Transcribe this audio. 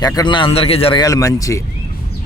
ఎక్కడన్నా అందరికీ జరగాలి మంచి.